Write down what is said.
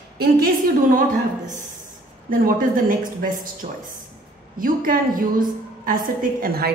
In case you do not have this, then what is the next best choice? You can use acetic anhydride.